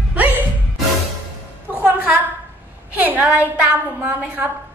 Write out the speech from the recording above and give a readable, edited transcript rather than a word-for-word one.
เฮ้ย ทุกคนครับ เห็นอะไรตามผมมาไหมครับ?